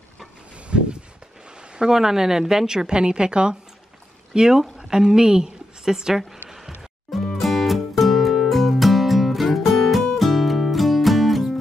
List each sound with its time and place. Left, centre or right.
0.7 s a sound: right
1.6 s a woman's voice: centre
7.3 s music: centre